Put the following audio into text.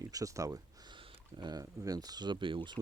I przestały. Więc żeby je usłyszeć,